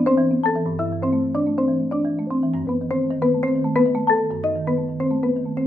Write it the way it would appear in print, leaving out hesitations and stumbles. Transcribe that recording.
(no speech)